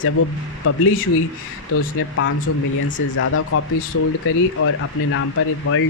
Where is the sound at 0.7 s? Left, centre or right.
Left.